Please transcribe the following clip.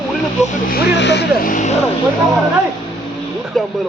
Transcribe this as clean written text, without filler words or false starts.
உரியில தொங்குது. உரியில தொங்குது. 150.